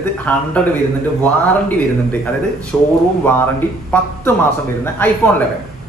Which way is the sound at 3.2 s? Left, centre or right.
Centre.